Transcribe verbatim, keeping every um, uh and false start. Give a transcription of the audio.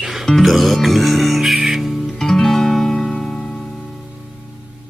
Darkness.